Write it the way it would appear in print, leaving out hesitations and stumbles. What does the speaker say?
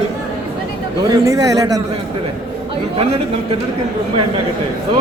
ನೀವೇ highlight ಅಂತ. ಆಗ್ತದೆ. ನಮ್ಮ ಕನ್ನಡಕ್ಕೆ ತುಂಬ ಹೆಮ್ಮೆ ಆಗುತ್ತೆ. ಸೊ.